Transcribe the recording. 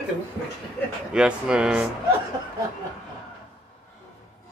Yes, man.